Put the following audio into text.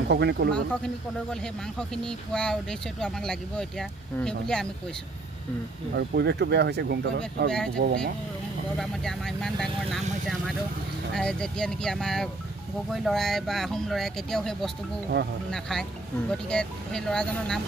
মাংসখিনি ক'লৈ গ'ল? মাংসখিনি ক'লৈ গ'ল, সেই মাংসখিনি পোৱা উদ্দেশ্যটো আমাক লাগিব এতিয়া, সেই বুলিয়ে আমি কৈছোঁ। আৰু পৰিৱেশটো বেয়া হৈছে ঘুমতলৰ। পৰিৱেশটো বেয়া হৈছে গোটেইবোৰ। বৰবামতে আমাৰ ইমান ডাঙৰ নাম হৈছে আমাৰতো, যেতিয়া নেকি আমাৰ গগৈ ল'ৰাই বা আহোম ল'ৰাই কেতিয়াও সেই বস্তুবোৰ নাখায়। গতিকে সেই ল'ৰাজনৰ নাম।